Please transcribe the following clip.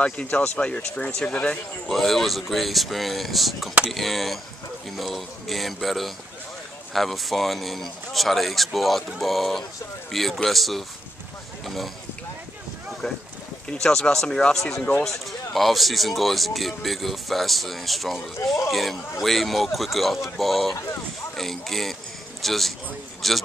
Can you tell us about your experience here today? Well, it was a great experience competing, getting better, having fun, and try to explore out the ball, be aggressive. Okay. Can you tell us about some of your off-season goals? My off-season goal is to get bigger, faster, and stronger, getting way more quicker off the ball, and just